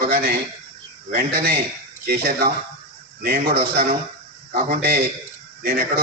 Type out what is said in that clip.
కానీ వెంటనే చేసేద్దాం. నేను కూడా వస్తాను. కాకుంటే నేను ఎక్కడో.